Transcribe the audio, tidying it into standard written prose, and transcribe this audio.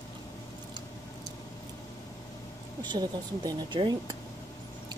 I should have got something to drink.